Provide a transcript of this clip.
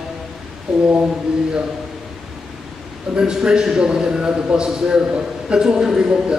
along the administration building in and have the buses there, but that's all gonna be looked at.